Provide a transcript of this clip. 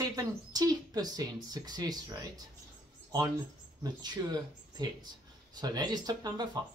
70% success rate on mature pears. So that is tip number 5.